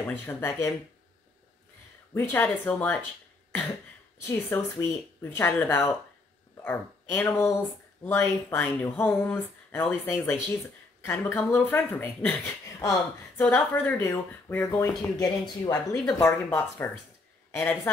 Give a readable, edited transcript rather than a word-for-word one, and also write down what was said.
When she comes back in. We've chatted so much. She's so sweet. We've chatted about our animals, life, buying new homes, and all these things. Like, she's kind of become a little friend for me. So without further ado, we are going to get into, I believe, the bargain box first. And I decided